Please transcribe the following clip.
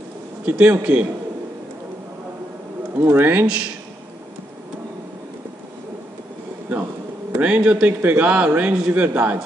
Que tem o quê? Um range. Não, range eu tenho que pegar range de verdade.